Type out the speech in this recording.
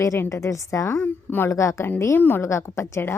పేరేంటో తెలుసా? మునగాకండి, మునగాకు పచ్చడి.